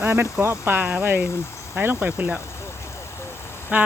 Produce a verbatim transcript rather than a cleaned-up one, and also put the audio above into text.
ว่าแม่นเกาะปลาไว้ไหลลงไปพุ่นแล้ว ปลา